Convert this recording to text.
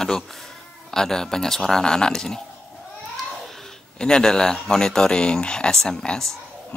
Aduh, ada banyak suara anak-anak di sini. Ini adalah monitoring SMS.